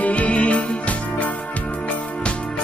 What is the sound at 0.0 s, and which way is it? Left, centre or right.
Music, left.